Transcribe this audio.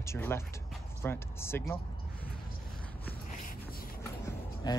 Your left front signal.